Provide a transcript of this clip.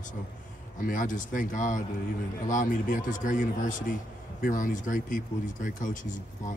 So, I mean, I just thank God to even allow me to be at this great university, be around these great people, these great coaches, my